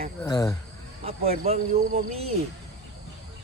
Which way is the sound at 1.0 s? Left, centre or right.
Right.